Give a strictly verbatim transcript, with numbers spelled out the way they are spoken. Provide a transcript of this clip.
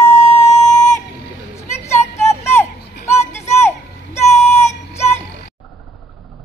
समीक्षा क्रम में पद से।